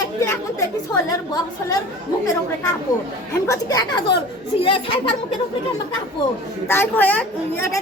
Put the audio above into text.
এখন দেখি ছেলের বড় ছেলের মুখের উপরে কাপড়। আমি বলছি কে কাজল সিএ সাইফার মুখের উপরে কেন কাপড়? তাই কয়ে এটা।